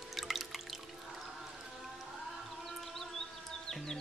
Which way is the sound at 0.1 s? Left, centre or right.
Centre.